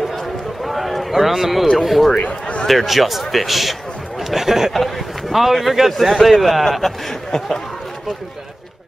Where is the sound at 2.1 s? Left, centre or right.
Left.